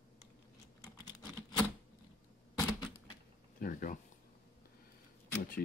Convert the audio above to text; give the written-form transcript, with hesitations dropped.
There we go. Much